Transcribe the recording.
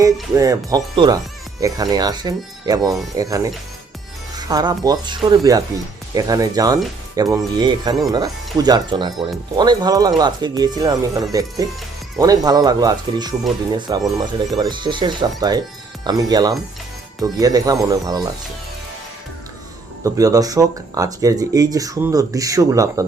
ভক্তরা এখানে আসেন এবং এখানে সারা বৎসর ব্যাপী এখানে যান এবং গিয়ে এখানে ওনারা পূজা অর্চনা করেন। তো অনেক ভালো লাগলো, আজকে গিয়েছিলাম আমি এখানে দেখতে, অনেক ভালো লাগলো। আজকের এই শুভ দিনে শ্রাবণ মাসের একেবারে শেষের সপ্তাহে আমি গেলাম, তো গিয়ে দেখলাম অনেক ভালো লাগছে। তো প্রিয় দর্শক, আজকের যে এই যে সুন্দর দৃশ্যগুলো আপনাদের।